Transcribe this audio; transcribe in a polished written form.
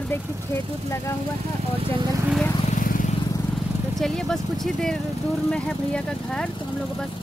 देखिए खेत उत लगा हुआ है और जंगल भी है। तो चलिए बस कुछ ही देर दूर में है भैया का घर, तो हम लोग बस।